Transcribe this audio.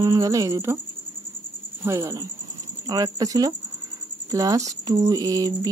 গেল, এই দুটো হয়ে গেল। আর একটা ছিল plus 2ab।